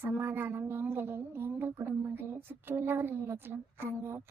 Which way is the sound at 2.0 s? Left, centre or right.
Right.